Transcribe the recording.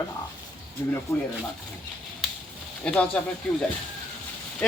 বিভিন্ন কুরিয়ারের মাধ্যমে। এটা হচ্ছে আপনার কিউজাই।